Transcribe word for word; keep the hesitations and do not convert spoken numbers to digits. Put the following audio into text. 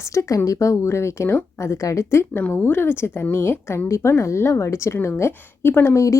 First கண்டிப்பாக ஊற வைக்கணும். அதுக்கு அடுத்து நம்ம ஊற வச்ச தண்ணியை கண்டிப்பாக நல்லா வடிச்சிடணுங்க. இப்போ நம்ம இடி.